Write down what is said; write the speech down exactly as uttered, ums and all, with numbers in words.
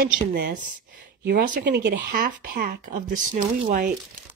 Mention this. You're also gonna get a half pack of the Snowy White.